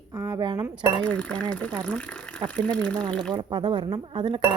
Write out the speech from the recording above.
വേണം ചായ ഒഴിക്കാനായിട്ട്. കാരണം കപ്പിന്റെ മീതെ നല്ലപോലെ പത വരണം. അതിന്.